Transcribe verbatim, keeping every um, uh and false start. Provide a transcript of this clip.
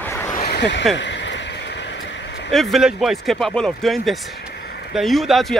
If village boy is capable of doing this, then you that you